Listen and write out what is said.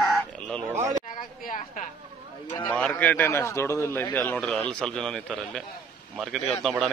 ಎಲ್ಲ ಲೋಡ್ ಮಾಡಿ. ಮಾರ್ಕೆಟ್ ಏನು ಅಷ್ಟು ದೊಡ್ಡದಿಲ್ಲ ಇಲ್ಲಿ. ಅಲ್ಲಿ ನೋಡ್ರಿ, ಅಲ್ಲಿ ಸ್ವಲ್ಪ ಜನ ನಿಂತಾರೆ ಅಲ್ಲಿ. ಮಾರ್ಕೆಟ್ಗೆ ಅದನ್ನ ಬಡ.